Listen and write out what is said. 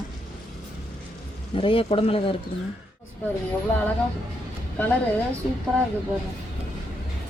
நிறைய குடமிளகா இருக்குதுங்க. பாருங்க எவ்வளோ அழகாக கலரு சூப்பராக இருக்குது பாருங்க.